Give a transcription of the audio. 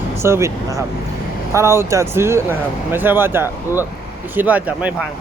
Service นะครับ ถ้าเราจะซื้อนะครับ ไม่ใช่ว่าจะ คิดว่าจะไม่พัง